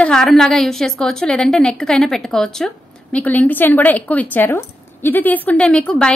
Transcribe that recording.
హారం లాగా యూజ్ చేసుకోవచ్చు, లేదంటే నెక్ కైనా పెట్టుకోవచ్చు. మీకు లింక్ చైన్ కూడా ఎక్కువ ఇచ్చారు. ఇది తీసుకుంటే మీకు బై